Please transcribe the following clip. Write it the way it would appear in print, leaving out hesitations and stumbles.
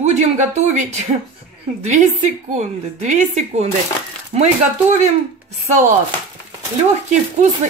Будем готовить 2 секунды, 2 секунды. Мы готовим салат. Легкий, вкусный.